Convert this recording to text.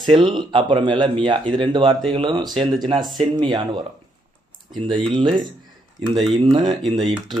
செல் அப்புறமேல மியா, இது ரெண்டு வார்த்தைகளும் சேர்ந்துச்சுன்னா சென்மியான்னு வரும். இந்த இல்லு, இந்த இன்னு, இந்த இற்று.